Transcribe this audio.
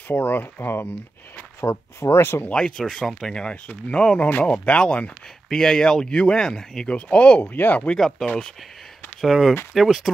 For fluorescent lights or something. And I said, no, no, no, a balun, B-A-L-U-N. He goes, oh, yeah, we got those. So it was